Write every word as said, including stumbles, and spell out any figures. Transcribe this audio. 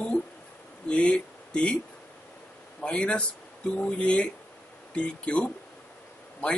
A t minus two A t cube.